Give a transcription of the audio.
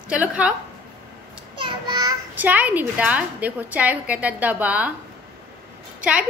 चलो खाओ। चाय नहीं बेटा, देखो चाय को कहता है दबा। चाय।